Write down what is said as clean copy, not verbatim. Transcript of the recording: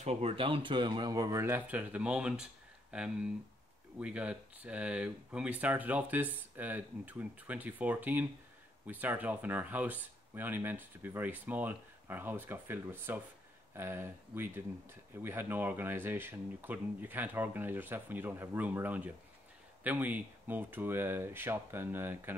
What we're down to and where we're left at the moment. We got when we started off this in 2014, we started off in our house. We only meant it to be very small. Our house got filled with stuff. We had no organization. You can't organize yourself when you don't have room around you. Then we moved to a shop and kind